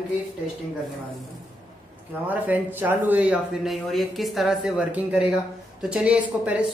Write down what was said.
की टेस्टिंग करने वाले हैं कि हमारा फैन चालू है या फिर नहीं और ये किस तरह से वर्किंग करेगा। तो चलिए इसको पहले।